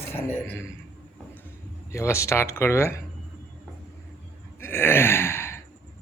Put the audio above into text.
এবার স্টার্ট করবে।